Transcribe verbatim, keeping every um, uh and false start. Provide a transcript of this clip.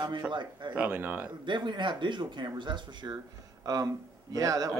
I mean, like uh, Probably not. Definitely didn't have digital cameras, that's for sure. Um, yeah, that was.